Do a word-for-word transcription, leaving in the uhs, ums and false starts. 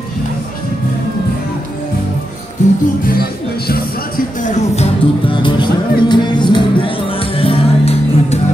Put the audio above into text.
Tudo bem, deixa só te perguntar, tu tá gostando mesmo dela?